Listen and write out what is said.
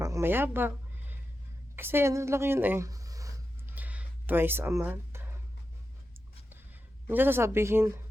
Mayabang. Kasi ano lang yun eh. Twice a month. Hindi sasabihin,